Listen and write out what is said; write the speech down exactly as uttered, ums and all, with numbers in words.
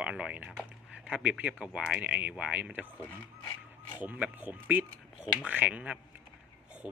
อร่อยนะครับ ถ้าเปรียบเทียบกับหวายเนี่ยไอ้หวายมันจะขม ขมแบบขมปิด ขมแข็งนะครับ ขม